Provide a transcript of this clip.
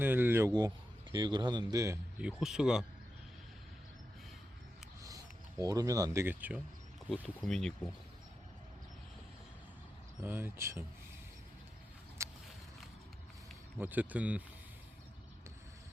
내려고 계획을 하는데 이 호스가 얼으면 안 되겠죠? 그것도 고민이고. 아이 참. 어쨌든.